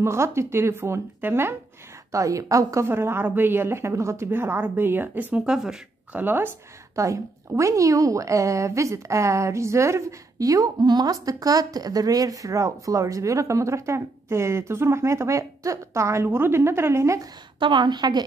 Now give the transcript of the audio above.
مغطي التليفون، تمام. طيب، أو cover العربية اللي إحنا بنغطي بيها العربية اسمه cover، خلاص. طيب، when you visit a reserve you must cut the rare flowers. بيقولك لما تروح تزور محمية طبيعية تقطع الورود النادرة اللي هناك، طبعا حاجة.